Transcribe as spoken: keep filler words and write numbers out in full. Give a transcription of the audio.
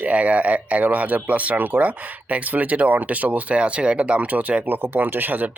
এগারো হাজার plus run করা। ট্যাক্স ভ্যালিড যেটা অন টেস্ট অবস্থায় আছে। গাড়িটার দাম হচ্ছে এক লক্ষ পঞ্চাশ হাজার।